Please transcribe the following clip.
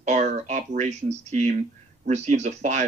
Our operations team receives a file.